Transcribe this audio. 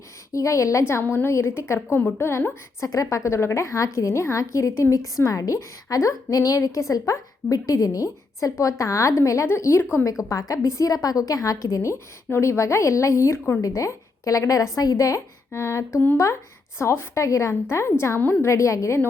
ಈಗ ಎಲ್ಲ ಜಾಮೂನು ಈ ರೀತಿ ಕರ್ಕೊಂಬಿಟ್ಟು ನಾನು ಸಕ್ಕರೆ ಪಾಕದೊಳಗಡೆ ಹಾಕಿದ್ದೀನಿ. ಹಾಕಿ ಈ ರೀತಿ ಮಿಕ್ಸ್ ಮಾಡಿ ಅದು ನೆನೆಯೋದಕ್ಕೆ ಸ್ವಲ್ಪ ಬಿಟ್ಟಿದ್ದೀನಿ. ಸ್ವಲ್ಪ ಹೊತ್ತು ಆದಮೇಲೆ ಅದು ಹೀರ್ಕೊಬೇಕು ಪಾಕ. ಬಿಸಿರ ಪಾಕಕ್ಕೆ ಹಾಕಿದ್ದೀನಿ ನೋಡಿ. ಇವಾಗ ಎಲ್ಲ ಹೀರ್ಕೊಂಡಿದೆ, ಕೆಳಗಡೆ ರಸ ಇದೆ. ತುಂಬ ಸಾಫ್ಟಾಗಿರೋ ಅಂಥ ಜಾಮೂನ್ ರೆಡಿಯಾಗಿದೆ.